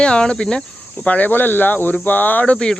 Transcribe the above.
ആണ്. പിന്നെ പഴയ പോലെ അല്ല, ഒരുപാട്.